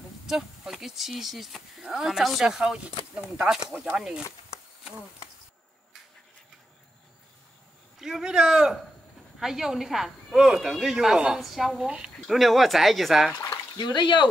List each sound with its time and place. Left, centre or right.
0.3 s a woman's voice: centre
8.0 s a woman's voice: centre
12.4 s a woman's voice: centre
13.7 s speech: left